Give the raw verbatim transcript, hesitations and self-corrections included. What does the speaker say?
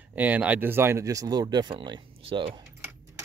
And I designed it just a little differently. So.